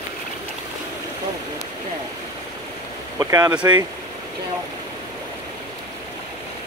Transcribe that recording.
What kind is he? Chow.